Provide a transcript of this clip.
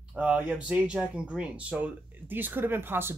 You have Zajac and Green. So these could have been possibilities.